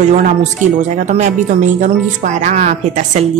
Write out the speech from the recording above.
जोड़ना मुश्किल हो जाएगा। तो मैं अभी तो नहीं करूँगी, इसको आराम से तसल्ली।